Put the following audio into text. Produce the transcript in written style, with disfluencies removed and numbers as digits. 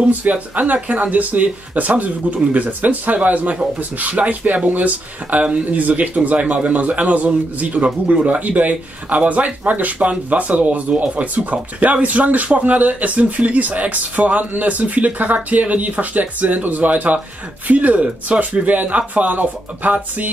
Lobenswert anerkennen an Disney, das haben sie gut umgesetzt. Wenn es teilweise manchmal auch ein bisschen Schleichwerbung ist, in diese Richtung, sag ich mal, wenn man so Amazon sieht oder Google oder eBay. Aber seid mal gespannt, was da so auf euch zukommt. Ja, wie ich es schon angesprochen hatte, es sind viele Easter Eggs vorhanden, es sind viele Charaktere, die versteckt sind und so weiter. Viele zum Beispiel werden abfahren auf Part C.